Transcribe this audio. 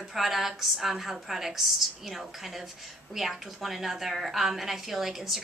Products, how the products, you know, kind of react with one another. And I feel like Instagram